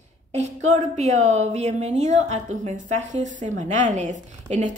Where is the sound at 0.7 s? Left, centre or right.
Right.